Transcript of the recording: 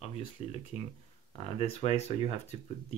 obviously looking this way, so you have to put